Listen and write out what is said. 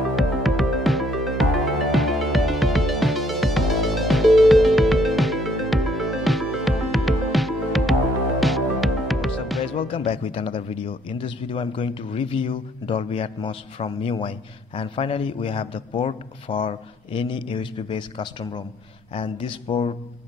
What's up guys, welcome back with another video. In this video I'm going to review Dolby Atmos from MIUI, and finally we have the port for any AOSP based custom ROM, and this port